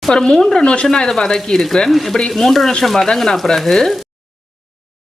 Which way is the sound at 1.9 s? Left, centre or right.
Centre.